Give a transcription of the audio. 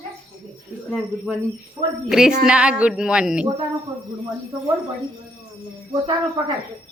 Krishna, good morning. Krishna, good morning. પોતાનો good morning તો બોલ પડી, પોતાનો પકડ.